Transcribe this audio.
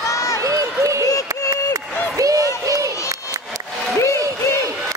Vicky! Vicky! Vicky!